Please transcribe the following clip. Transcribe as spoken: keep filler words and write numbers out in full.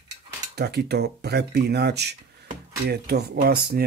Takýto prepínač. Je to vlastne